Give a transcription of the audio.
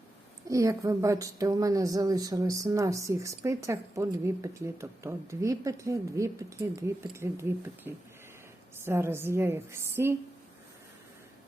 І, як ви бачите, у мене залишилось на всіх спицях по дві петлі. Тобто дві петлі, дві петлі, дві петлі, дві петлі. Зараз я їх всі.